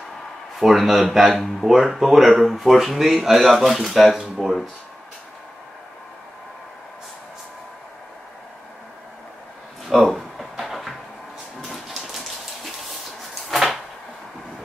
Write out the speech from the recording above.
For another bagging board, but whatever. Unfortunately, I got a bunch of bags and boards. Oh.